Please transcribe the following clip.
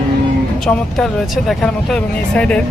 চমৎকার রয়েছে দেখার মতো। এবং এই সাইডের